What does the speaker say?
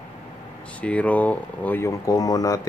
0 o yung common natin.